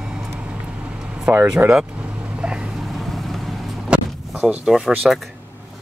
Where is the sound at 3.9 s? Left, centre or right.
Centre.